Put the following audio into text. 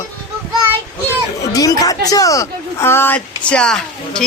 ডিম খাচ্ছ? আচ্ছা।